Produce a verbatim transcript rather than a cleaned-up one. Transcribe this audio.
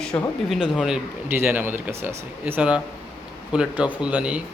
সহ বিভিন্ন ধরনের ডিজাইন আমাদের কাছে আছে। এছাড়া ফুলের টব, ফুলদানি।